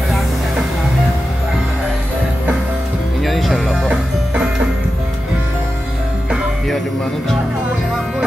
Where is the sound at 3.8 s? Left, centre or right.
Right.